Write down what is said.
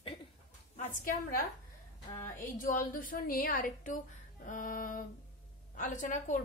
আজকে আমরা এই জল দূষণ নিয়ে আরেকটু আলোচনা করব।